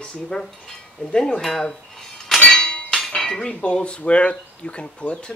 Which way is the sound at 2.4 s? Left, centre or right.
Centre.